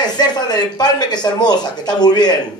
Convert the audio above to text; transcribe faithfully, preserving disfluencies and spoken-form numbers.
De Cerza del Empalme, que es hermosa, que está muy bien.